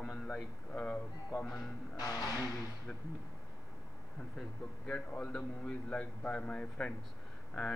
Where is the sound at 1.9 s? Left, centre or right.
Left.